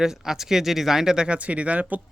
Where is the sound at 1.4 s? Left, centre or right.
Right.